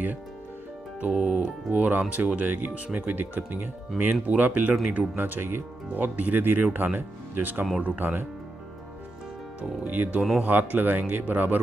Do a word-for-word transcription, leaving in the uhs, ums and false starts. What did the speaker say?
है तो वो आराम से हो जाएगी, उसमें कोई दिक्कत नहीं है। मेन पूरा पिलर नहीं टूटना चाहिए, बहुत धीरे धीरे उठाना है जो इसका मोल्ड उठाना है। तो ये दोनों हाथ लगाएंगे बराबर।